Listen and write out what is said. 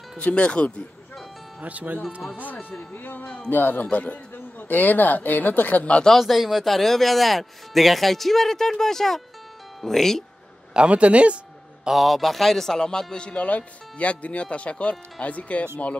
چی می‌خوردی؟ هر چی میل. میارم برات. اینه تو خدمت هاست در این موتر بیادر. دیگه خیلی چی براتون باشه؟ وی؟ اما تو نیست؟ بخیر سلامت باشی لالای. یک دنیا تشکر از اینکه معلومات.